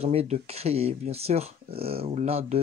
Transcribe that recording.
Permet de créer bien sûr ولا de.